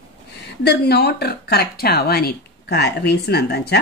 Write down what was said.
ഇത് not correct ആവാൻ reason എന്താ വെച്ചാൽ,